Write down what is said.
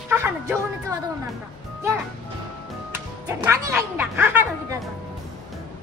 母の情熱はどうなんだ。やだ。じゃあ何がいいんだ。母の日だぞ。